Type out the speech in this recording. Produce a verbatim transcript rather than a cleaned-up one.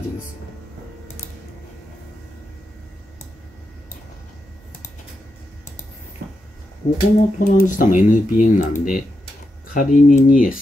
です。ここのトランジスタもエヌピーエヌなんで、仮ににエス。